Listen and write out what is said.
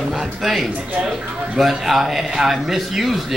My thing, but I misused it.